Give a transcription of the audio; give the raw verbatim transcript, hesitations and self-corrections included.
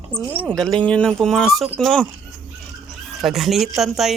Hmm, galing nyo nang pumasok, no? Pagalitan tayo.